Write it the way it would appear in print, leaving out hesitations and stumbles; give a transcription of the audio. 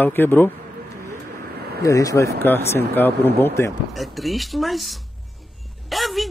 Carro quebrou e a gente vai ficar sem carro por um bom tempo. É triste, mas é a vida.